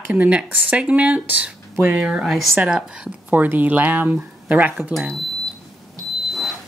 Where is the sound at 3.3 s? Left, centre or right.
Right.